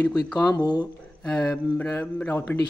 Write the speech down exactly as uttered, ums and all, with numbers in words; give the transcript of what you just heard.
कोई काम हो रावलपिंडी।